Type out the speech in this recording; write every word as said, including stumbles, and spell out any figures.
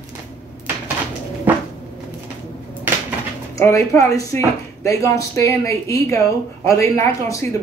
Or they probably see they gonna stay in their ego, or they not gonna see the